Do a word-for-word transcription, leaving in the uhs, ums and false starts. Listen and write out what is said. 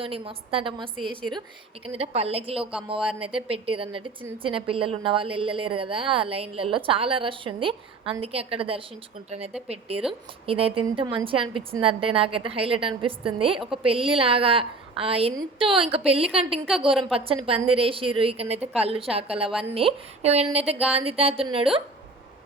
మస్తు అంటే మస్తు చేసిర్రు. ఇక్కడనైతే పల్లకిలో ఒక అమ్మవారిని అయితే పెట్టిర్రు అన్నట్టు. చిన్న చిన్న పిల్లలు ఉన్న వాళ్ళు వెళ్ళలేరు కదా, లైన్లలో చాలా రష్ ఉంది, అందుకే అక్కడ దర్శించుకుంటానైతే పెట్టిర్రు. ఇదైతే ఎంత మంచిగా అనిపించింది అంటే నాకైతే హైలైట్ అనిపిస్తుంది. ఒక పెళ్ళిలాగా ఎంతో, ఇంకా పెళ్ళి కంటే ఇంకా ఘోరం పచ్చని పందిరేసిర్రు. ఇక్కడనైతే కళ్ళు శాఖలు అవన్నీ. ఇవన్నైతే గాంధీ తాత ఉన్నాడు.